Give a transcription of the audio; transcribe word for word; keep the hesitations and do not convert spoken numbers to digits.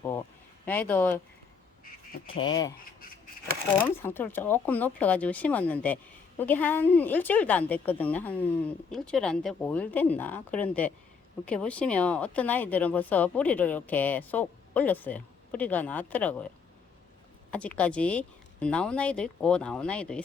이 아이도 이렇게 조금 상토를 조금 높여가지고 심었는데 여기 한 일주일도 안 됐거든요. 한 일주일 안 되고 오 일 됐나? 그런데 이렇게 보시면 어떤 아이들은 벌써 뿌리를 이렇게 쏙 올렸어요. 뿌리가 나왔더라고요. 아직까지 나온 아이도 있고 나온 아이도